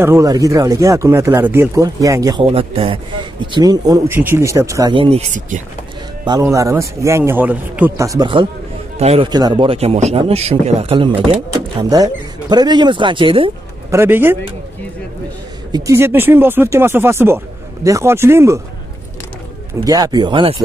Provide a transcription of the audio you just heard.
Rollar gidravlika, akkumulyatorlari Delkor yangi holatda. 2013-yilda ishlab chiqargan Nexia 2. Balonlarimiz yangi holatda, to'rttasi bir xil. Tonirovkalari bor ekan mashinani, shumkalar qilinmagan hamda probegimiz qancha edi? Probegi 270 ming bosib o'tgan masofasi bor. Dehqonchilikmi bu? Gap yo'q, mana.